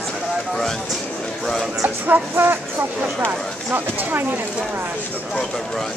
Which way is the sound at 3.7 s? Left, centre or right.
Right.